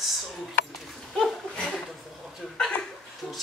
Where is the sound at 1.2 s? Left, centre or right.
Centre.